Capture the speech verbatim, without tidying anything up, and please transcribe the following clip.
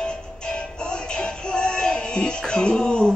Cool.